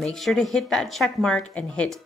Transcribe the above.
Make sure to hit that check mark and hit